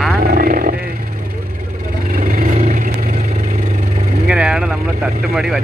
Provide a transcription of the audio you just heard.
ഇങ്ങനെയാണ് നമ്മൾ തട്ടുമടി.